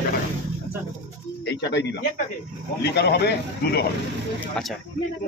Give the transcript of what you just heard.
এই চাটাই নিলাম, লিকারও হবে, দুধও হবে। আচ্ছা।